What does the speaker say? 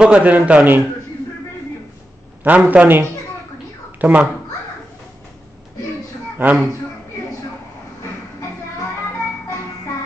Boca Antoni. Am, Toni. Toma. Am.